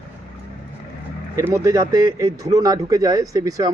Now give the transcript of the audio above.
এর মধ্যে যাতে এই ধুলো না ঢুকে যায় সে বিষয়ে।